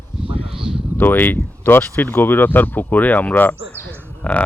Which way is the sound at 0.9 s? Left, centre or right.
Left.